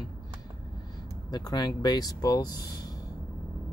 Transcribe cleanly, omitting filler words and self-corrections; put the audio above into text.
The crank base pulse.